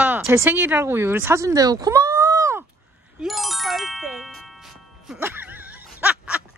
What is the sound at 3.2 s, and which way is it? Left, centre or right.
Music, centre.